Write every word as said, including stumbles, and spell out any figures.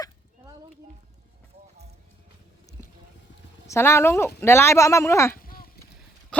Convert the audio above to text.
สาราลงลูกเดี๋ยวลายบ่เอามามึงดูค่ะ